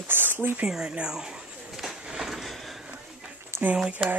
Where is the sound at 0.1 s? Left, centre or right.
Right.